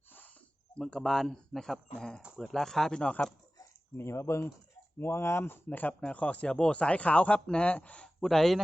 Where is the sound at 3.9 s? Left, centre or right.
Left.